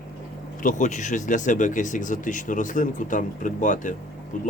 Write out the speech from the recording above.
Хто хоче щось для себе, якусь екзотичну рослинку там придбати, будь